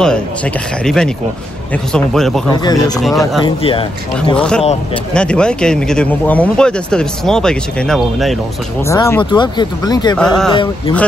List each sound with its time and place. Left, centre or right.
0.8 s speech: centre
2.5 s speech: centre
3.0 s speech: centre
3.4 s speech: centre
4.4 s speech: centre
10.5 s speech: centre